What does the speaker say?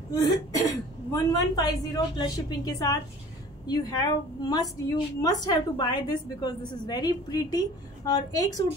1150 plus shipping के साथ। You must have to buy this because this is very pretty. और एक suit.